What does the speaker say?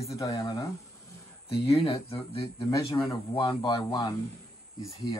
Here's the diameter. The unit, the measurement of 1 by 1 is here.